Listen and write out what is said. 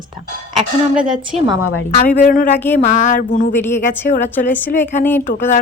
এখন আমরা যাচ্ছি মামা বাড়ি। আমি বেরোনোর আগে মা আর বুনু বেরিয়ে গেছে, ওরা চলে এসেছিলো এখানে টোটো দাঁড়।